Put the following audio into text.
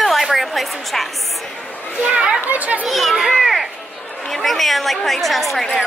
The library and play some chess. Yeah, I play chess with her. Me and Big Man like playing chess right now.